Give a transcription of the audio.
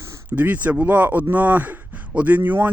Дивіться, була один нюанс.